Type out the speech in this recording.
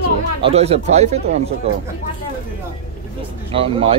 So. Ah, da ist eine Pfeife dran sogar. Ah, ein Mai.